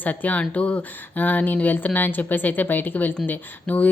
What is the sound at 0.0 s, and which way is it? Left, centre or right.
Speech, left.